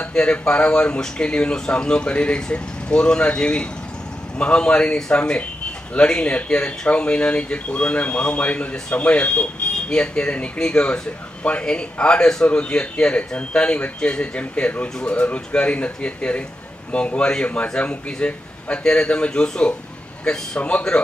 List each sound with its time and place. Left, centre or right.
0.0 s speech: centre